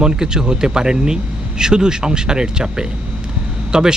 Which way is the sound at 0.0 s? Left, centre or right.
Centre.